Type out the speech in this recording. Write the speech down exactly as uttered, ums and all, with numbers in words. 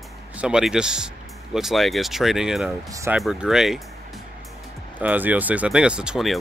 Somebody just looks like is trading in a cyber gray uh, Z oh six. I think it's the twenty.